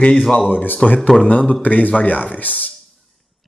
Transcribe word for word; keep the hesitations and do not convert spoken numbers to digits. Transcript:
Três valores, estou retornando três variáveis.